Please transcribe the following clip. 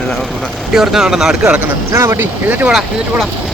പട്ടി കുറച്ചാണ് നടുക്ക് കിടക്കുന്നത്. ഞാനാ പട്ടി, എഴുന്നേറ്റ് പോടാ, എഴുന്നേറ്റ് പോടാ.